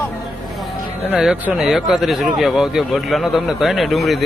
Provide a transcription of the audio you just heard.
એના 131 રૂપિયા ભાવ થયો બદલાનો. તમને ત્રણેય ડુંગળી.